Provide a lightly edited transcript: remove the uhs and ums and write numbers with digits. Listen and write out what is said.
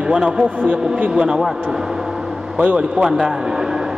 Wana hofu ya kupigwa na watu, kwa hiyo walikuwa ndani.